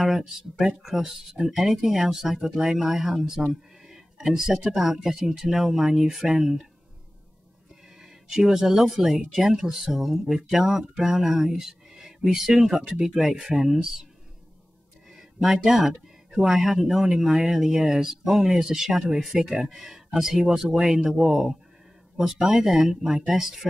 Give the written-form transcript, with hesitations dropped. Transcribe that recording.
Carrots, bread crusts and anything else I could lay my hands on, and set about getting to know my new friend. She was a lovely, gentle soul with dark brown eyes. We soon got to be great friends. My dad, who I hadn't known in my early years, only as a shadowy figure, as he was away in the war, was by then my best friend.